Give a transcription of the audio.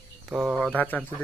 ତ ଅଧା ଚାଞ୍ଚି।